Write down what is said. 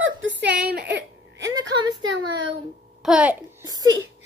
Look the same. In the comments down below, put see.